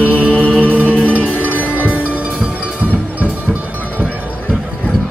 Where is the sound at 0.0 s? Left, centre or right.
Right.